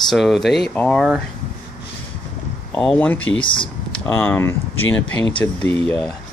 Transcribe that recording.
So they are all one piece. Gina painted the